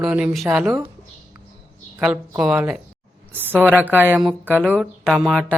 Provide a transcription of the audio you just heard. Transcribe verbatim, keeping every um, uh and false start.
నిమిషాలు కలుపుకోవాలి. సోరకాయ ముక్కలు, టమాటా.